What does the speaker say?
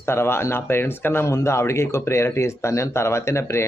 నా పేరెంట్స్ కన్నా ముందు ఆవిడకే ఎక్కువ ప్రయారిటీ ఇస్తాను నేను, తర్వాతే నా.